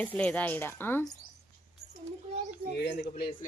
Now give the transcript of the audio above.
లేదా ఈడ? ఎందుకు ప్లేస్?